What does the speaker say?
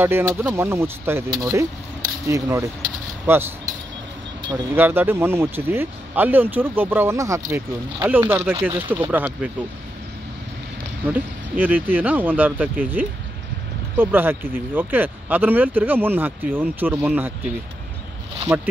ಅಡಿ ಅನ್ನೋದನ್ನು ಮಣ್ಣು ಮುಚ್ಚುತ್ತಾ ಇದ್ದೀವಿ ನೋಡಿ. ಈಗ ನೋಡಿ ಬಸ್ ನೋಡಿ, ಈಗ ಅರ್ಧ ಅಡಿ ಮಣ್ಣು ಮುಚ್ಚಿದ್ವಿ. ಅಲ್ಲಿ ಒಂಚೂರು ಗೊಬ್ಬರವನ್ನು ಹಾಕಬೇಕು. ಅಲ್ಲಿ ಒಂದು ಅರ್ಧ ಕೆ ಜಿಯಷ್ಟು ಗೊಬ್ಬರ ಹಾಕಬೇಕು ನೋಡಿ. ಈ ರೀತಿನ ಒಂದು ಅರ್ಧ ಕೆಜಿ ಗೊಬ್ಬರ ಹಾಕಿದ್ದೀವಿ. ಓಕೆ, ಅದ್ರ ಮೇಲೆ ತಿರ್ಗಾ ಮಣ್ಣು ಹಾಕ್ತೀವಿ, ಒಂಚೂರು ಮಣ್ಣು ಹಾಕ್ತೀವಿ. ಮಟ್ಟಿ.